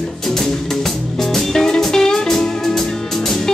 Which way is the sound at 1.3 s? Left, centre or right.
Centre.